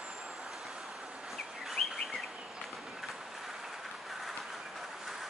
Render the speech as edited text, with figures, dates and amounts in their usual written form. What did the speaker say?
(no speech)